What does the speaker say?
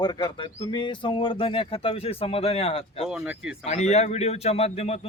करताय. तुम्ही संवर्धन या खताविषयी समाधानी आहात का? हो, नक्कीच. आणि या व्हिडिओच्या माध्यमातून.